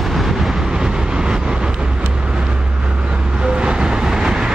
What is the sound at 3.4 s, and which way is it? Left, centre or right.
Vehicle, right.